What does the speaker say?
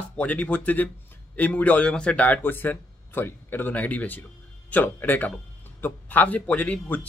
Positive হচ্ছে যে এই মুভিটা অজয় master direct করছেন, সরি এটা তো নেগেটিভ ছিল, চলো এটাই কাটো। তো ফার্স্ট যে পজিটিভ হচ্ছে।